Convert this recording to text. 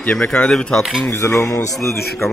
Yemekhanede bir tatlının güzel olma olasılığı düşük ama.